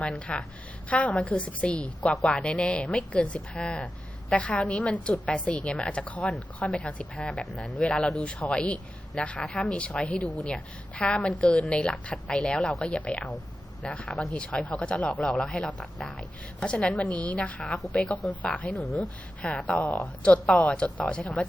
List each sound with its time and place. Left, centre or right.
0.3 s speech: centre